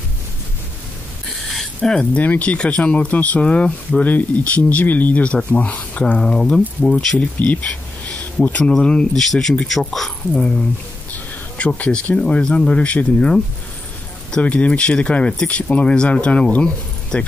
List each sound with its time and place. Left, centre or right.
1.5 s a sound: centre
2.1 s speech: left
3.4 s speech: centre
4.0 s speech: left
6.1 s speech: centre
7.2 s speech: left
8.8 s speech: centre
11.5 s speech: left